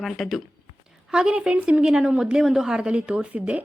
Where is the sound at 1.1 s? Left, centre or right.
Centre.